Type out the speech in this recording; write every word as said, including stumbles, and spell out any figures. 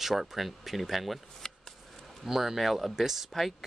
Short print Puny Penguin. Mermail Abyss Pike.